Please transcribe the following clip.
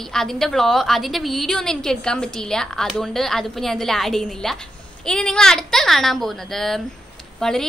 അതിന്റെ വീഡിയോ ഒന്നും എനിക്ക് എടുക്കാൻ പറ്റിയില്ല, അതുകൊണ്ട് അതിപ്പോൾ ഞാൻ ഇതിൽ ആഡ് ചെയ്യുന്നില്ല. ഇനി നിങ്ങൾ അടുത്ത കാണാൻ പോകുന്നത് വളരെ